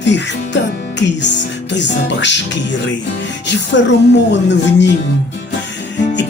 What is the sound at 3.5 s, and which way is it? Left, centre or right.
Music, left.